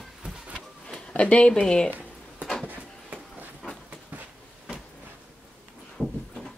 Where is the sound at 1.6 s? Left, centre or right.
Centre.